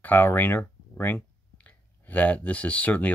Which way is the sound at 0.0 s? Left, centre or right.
Left.